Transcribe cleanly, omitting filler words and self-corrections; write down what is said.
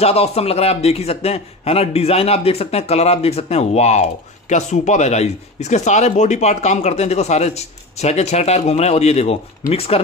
ज़्यादा औसम लग रहा है, आप देख ही सकते हैं, है ना। डिजाइन आप देख सकते हैं, कलर आप देख सकते हैं, वाओ क्या सुपर्ब है गाइस। इसके सारे बॉडी पार्ट काम करते हैं, देखो सारे 6 के 6 टायर घूम रहे हैं। और ये देखो मिक्स करने।